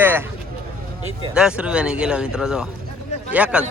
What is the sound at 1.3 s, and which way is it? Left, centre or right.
Speech, centre.